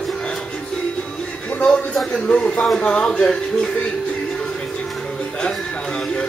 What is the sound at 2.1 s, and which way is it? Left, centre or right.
Speech, left.